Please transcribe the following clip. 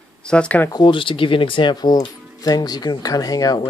So that's kind of cool, just to give you an example of things you can kind of hang out with.